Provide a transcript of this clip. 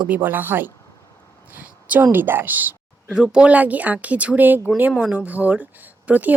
কবি বলা হয়? চণ্ডীদাস। রূপ লাগি আঁখি ঝুড়ে গুণে মনোভোর প্রতি।